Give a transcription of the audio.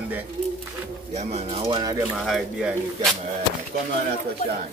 There. Yeah man, and one of them a hide behind the camera right now. Come on, Sean.